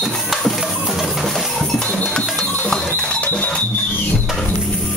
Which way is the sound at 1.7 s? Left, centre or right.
Centre.